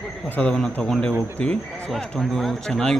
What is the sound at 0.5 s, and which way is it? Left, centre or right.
Speech, centre.